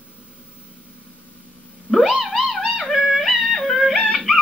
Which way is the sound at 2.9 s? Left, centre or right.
Centre.